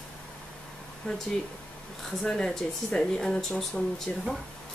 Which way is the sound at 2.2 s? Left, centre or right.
Centre.